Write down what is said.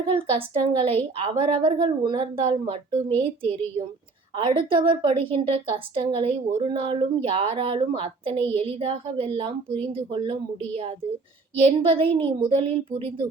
கஷ்டங்களை அவரவர்கள் உணர்ந்தால் மட்டுமே தெரியும். அடுத்தவர் படுகின்ற கஷ்டங்களை ஒரு நாளும் யாராலும் அத்தனை எளிதாகவெல்லாம் புரிந்து கொள்ள முடியாது என்பதை நீ முதலில் புரிந்து.